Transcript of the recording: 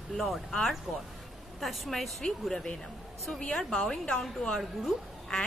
Lord, our God. Tasmai Shri Gurave Namah. So we are bowing down to our Guru and